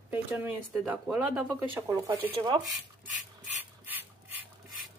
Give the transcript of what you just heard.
Pe aici nu este dacul ăla, dar văd că și acolo face ceva.